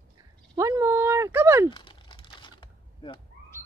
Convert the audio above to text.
One more. Come on. Yeah.